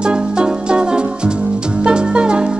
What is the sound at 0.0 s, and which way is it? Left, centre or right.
Music, centre.